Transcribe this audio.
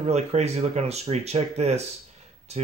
Really crazy looking on the screen. Check this.